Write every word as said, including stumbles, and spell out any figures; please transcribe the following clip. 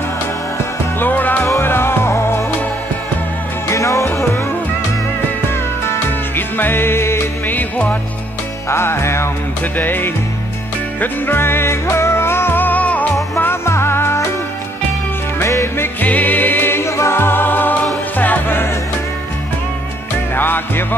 Lord, I owe it all. You know who? She's made me what I am today. Couldn't drink her off my mind. She made me king of all the taverns. Now I give